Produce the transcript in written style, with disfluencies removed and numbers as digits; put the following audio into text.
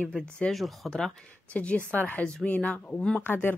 بالدجاج والخضره، تجي الصراحة زوينة وبمقادير.